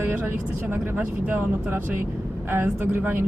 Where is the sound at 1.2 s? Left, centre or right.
Right.